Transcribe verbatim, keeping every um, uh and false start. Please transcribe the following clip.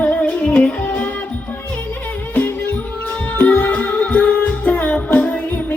แบบไม่แน่นอน แล้วจะจากไปไม่